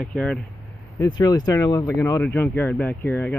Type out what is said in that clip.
Backyard. It's really starting to look like an auto junkyard back here. I got